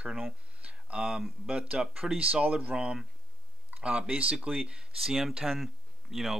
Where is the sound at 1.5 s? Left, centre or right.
Right.